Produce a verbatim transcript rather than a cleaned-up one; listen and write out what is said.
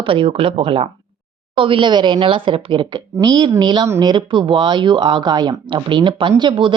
பதிவுக்குள்ளே போகலாம். கோவிலில் வேறு என்னெல்லாம் சிறப்பு இருக்குது? நீர், நிலம், நெருப்பு, வாயு, ஆகாயம் அப்படின்னு பஞ்சபூத.